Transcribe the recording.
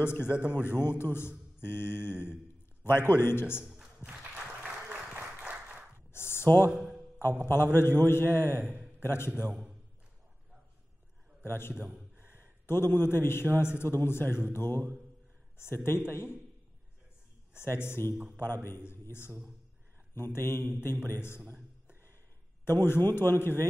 Deus quiser, tamo juntos e vai Corinthians! Só a palavra de hoje é gratidão. Gratidão. Todo mundo teve chance, todo mundo se ajudou. 70 e 75, parabéns. Isso não tem preço, né? Tamo junto ano que vem.